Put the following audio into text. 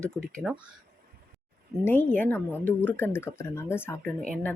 குடிக்கணும். நெய்யை நம்ம வந்து உருக்கினதுக்கு அப்புறம் தாங்க சாப்பிடணும். என்ன.